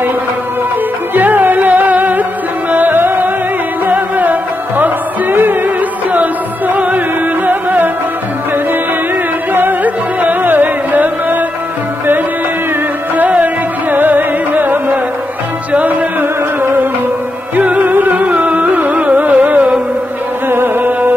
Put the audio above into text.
Gel etme eyleme, aksi söz söyleme, beni red eyleme, beni terk eyleme, canım gülüm.